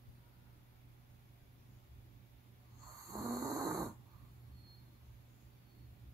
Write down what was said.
(no speech)